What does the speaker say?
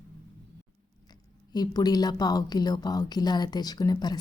ఇప్పుడు ఇలా పావు కిలో పావు కిలో అలా తెచ్చుకునే పరిస్థితి.